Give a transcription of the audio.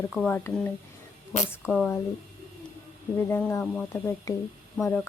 వరకు వాటర్ని పోసుకోవాలి. ఈ విధంగా మూత పెట్టి మరొక.